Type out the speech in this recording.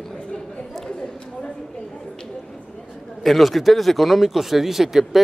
En los criterios económicos se dice que P.